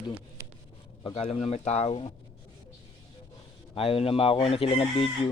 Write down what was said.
Pag alam na may tao, ayaw na makakuha na sila ng video.